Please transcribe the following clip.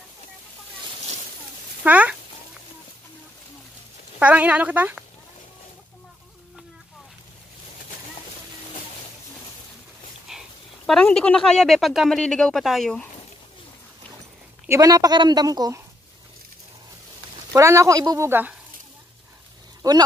Ha? Parang inaano kita? Parang hindi ko na kaya, be, pagka maliligaw pa tayo. Iba na pakiramdam ko. Wala na akong ibubuga. Una.